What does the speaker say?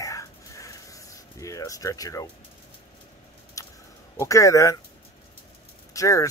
Yeah, stretch it out. Okay then. Cheers.